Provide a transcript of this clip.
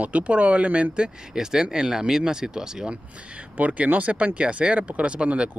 Tú probablemente estén en la misma situación, porque no sepan qué hacer, porque no sepan dónde.